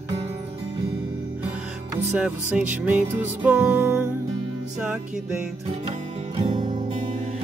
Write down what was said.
Conservo sentimentos bons aqui dentro.